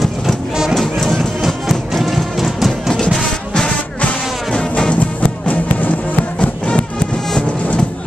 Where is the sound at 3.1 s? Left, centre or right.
Centre; by 5.9 s left.